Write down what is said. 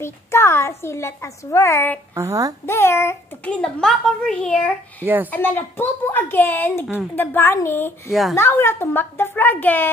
Because he let us work there to clean the mop over here. Yes. And then the poo-poo again, the bunny. Yeah. Now we have to mop the floor again.